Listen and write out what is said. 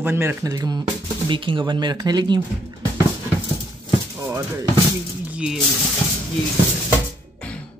Oven में रखने लगी हूँ, बेकिंग ओवन में रखने लगी हूँ। और ये।